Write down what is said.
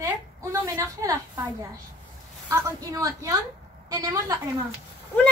Un homenaje a las fallas. A continuación tenemos la crema. Una.